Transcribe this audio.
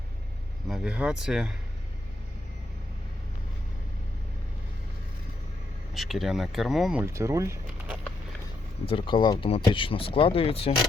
Навігація. Шкіряне кермо, мультируль. Дзеркала автоматично складаються.